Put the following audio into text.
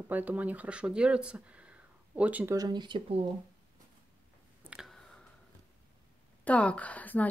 Поэтому они хорошо держатся. Очень тоже в них тепло. Так, значит.